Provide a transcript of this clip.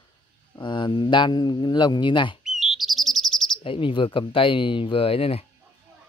Đan lồng như này. Đấy, mình vừa cầm tay mình vừa ấy đây này.